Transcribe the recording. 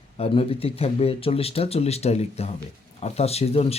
আর নৈবিত্তিক থাকবে 40টা, 40টাই লিখতে হবে। অর্থাৎ সৃজনশীল।